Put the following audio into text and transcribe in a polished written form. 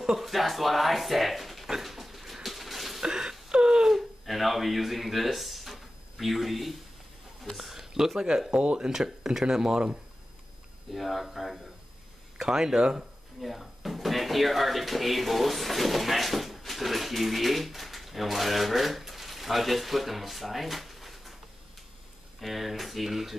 That's what I said. And I'll be using this beauty. This looks like an old internet modem. Yeah, kinda. Kinda. Yeah. And here are the cables to connect to the TV and whatever. I'll just put them aside. And CD to